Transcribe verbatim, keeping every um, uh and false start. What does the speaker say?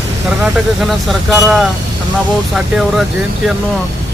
ಕರ್ನಾಟಕ ಘನ ಸರ್ಕಾರ ಅಣ್ಣಾಭಾವು ಸಾಠೆ ಅವರ ಜಯಂತಿಯನ್ನು.